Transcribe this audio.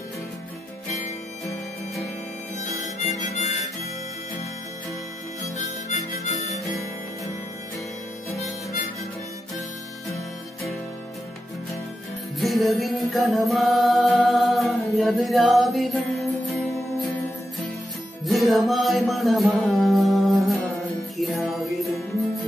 നിലവിൻ കണമായി അത് രാവിലും നിറമായി മണമായി കിനാവിലും.